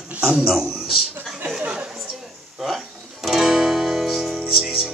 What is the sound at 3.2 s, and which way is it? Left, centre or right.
Guitar, centre.